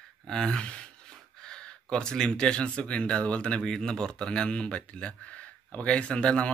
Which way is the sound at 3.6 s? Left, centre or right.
Centre.